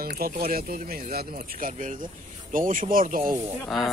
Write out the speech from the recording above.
Sotib yuboryapti, menga zadimo chiqarib berdi. Dovushi bordi ovvo.